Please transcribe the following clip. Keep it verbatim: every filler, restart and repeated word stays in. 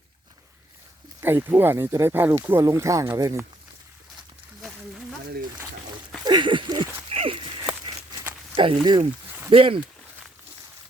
ไก่ทั่วนี่จะได้พาลูกทั่วลงทางอะไรนี่ มันลืมเขา ไก่ลืมเบน